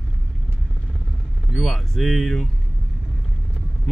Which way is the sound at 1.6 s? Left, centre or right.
Centre.